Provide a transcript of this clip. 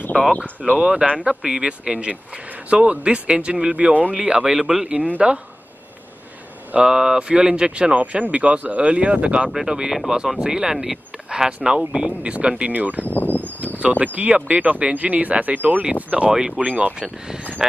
Torque lower than the previous engine. So this engine will be only available in the fuel injection option, because earlier the carburetor variant was on sale and it has now been discontinued. So the key update of the engine is, as I told, it's the oil cooling option.